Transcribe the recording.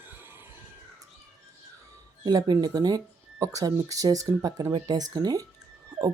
ఇలా పిండుకొని ఒకసారి మిక్స్ చేసుకుని పక్కన పెట్టేసుకుని.